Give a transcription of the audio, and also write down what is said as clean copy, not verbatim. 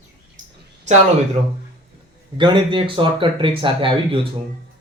ચાલો મિત્રો, ગણિતની એક શોર્ટકટ ટ્રીક સાથે આવી ગયો છું.